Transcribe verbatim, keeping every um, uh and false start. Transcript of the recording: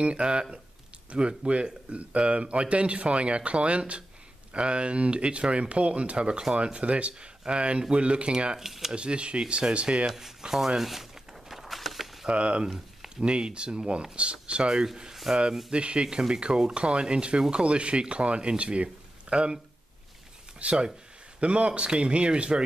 At we're, we're um, identifying our client, and it's very important to have a client for this, and we're looking at, as this sheet says here, client um, needs and wants. So um, this sheet can be called client interview. We'll call this sheet client interview. Um, so the mark scheme here is very